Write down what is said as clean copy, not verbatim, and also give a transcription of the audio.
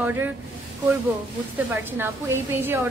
Order করব বুঝতে পারছি না আপু, এই পেজে।